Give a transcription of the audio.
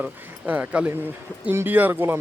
কালীন ইন্ডিয়ার গোলাম।